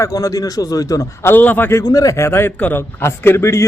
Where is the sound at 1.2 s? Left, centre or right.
Left.